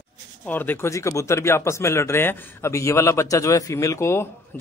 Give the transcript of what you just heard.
और देखो जी कबूतर भी आपस में लड़ रहे हैं। अभी ये वाला बच्चा जो है फीमेल को।